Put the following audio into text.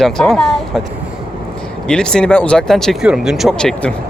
Tamam. Bye bye. Hadi. Gelip seni ben uzaktan çekiyorum. Dün çok çektim.